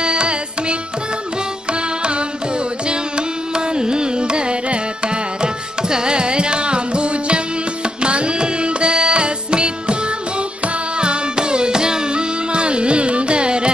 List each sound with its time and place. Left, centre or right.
0.0 s carnatic music: right
1.7 s music: right
2.9 s carnatic music: right
8.0 s music: right
11.0 s music: right